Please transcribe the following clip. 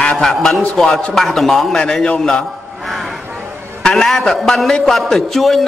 ថាបិណ្ឌស្គាល់ច្បាស់ត្មងមែនទេញោមណោះ? អនាថបិណ្ឌនេះគាត់ទៅជួយ